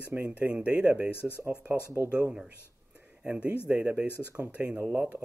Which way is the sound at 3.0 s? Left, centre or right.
Right.